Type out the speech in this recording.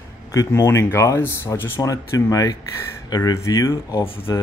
Good morning, guys. I just wanted to make a review of the